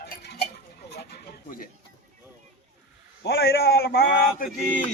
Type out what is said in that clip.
બોલો હિરલ માત કી.